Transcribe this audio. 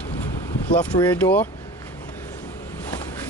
Left rear door.